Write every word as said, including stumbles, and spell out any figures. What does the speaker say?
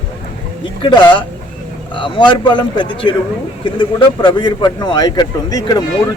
ఇక్కడ అమ్మవారిపాలెం పెద్ద చెరువు కింద కూడా ప్రభగిరిపట్నం ఆయకట్టు ఉంది. ఇక్కడ మూడు.